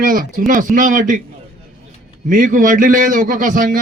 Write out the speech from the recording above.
కదా, సున్నా సున్నా వడ్డీ. మీకు వడ్డీ లేదు. ఒక్కొక్క సంఘం.